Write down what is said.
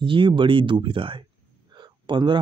ये बड़ी दुविधा है। 15।